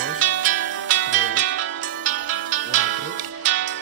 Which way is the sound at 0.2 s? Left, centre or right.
Right.